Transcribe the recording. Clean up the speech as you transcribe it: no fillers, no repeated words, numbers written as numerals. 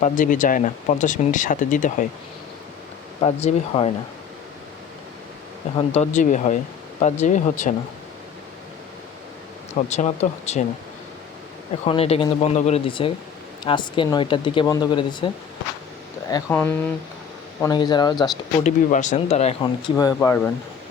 5 GB যায় না, 50 minute সাথে দিতে হয়, 5 জিবি হয় না। এখন 10 জিবি হয়, 5 জিবি হচ্ছে না, হচ্ছে না তো হচ্ছে না। এখন এটা কিন্তু বন্ধ করে দিছে, আজকে 9টার দিকে বন্ধ করে দিছে। তো এখন অনেকে যারা জাস্ট ওটিপি পারছেন তারা এখন কিভাবে পারবেন?